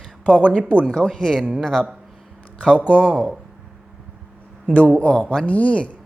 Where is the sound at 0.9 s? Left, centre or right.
Centre.